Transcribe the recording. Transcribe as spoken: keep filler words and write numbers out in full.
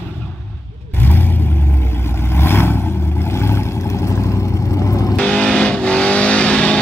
(no speech)